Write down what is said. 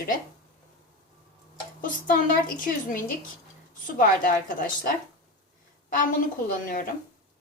Bu standart 200 milik su bardağı arkadaşlar. Ben bunu kullanıyorum.